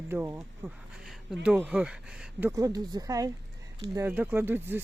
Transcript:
Докладуть зусиль.